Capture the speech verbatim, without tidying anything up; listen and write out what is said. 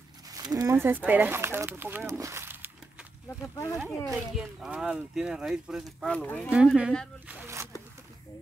Vamos a esperar. Lo que pasa es que... Ah, tiene raíz por ese palo, ¿eh? Uh-huh.